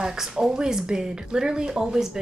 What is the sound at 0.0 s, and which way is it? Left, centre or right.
A woman's voice, centre.